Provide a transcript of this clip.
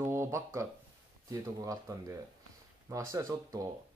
ばっかっていうところがあったんで、まあ、明日はちょっと。